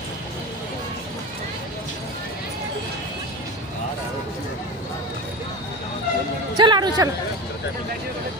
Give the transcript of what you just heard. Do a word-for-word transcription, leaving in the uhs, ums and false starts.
चल आरू चलो।